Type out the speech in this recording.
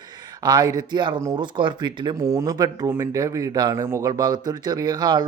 1600 square ഫീറ്റിൽ 3 ബെഡ്റൂമിന്റെ വീടാണ്. മുകൾ ഭാഗത്തൊരു ചെറിയ ഹാൾ.